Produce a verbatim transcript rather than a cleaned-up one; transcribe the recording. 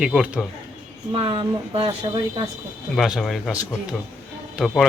কি করতো? মা বাসা বাড়ি কাজ করতো। বাসা বাড়ি কাজ করতো। তো।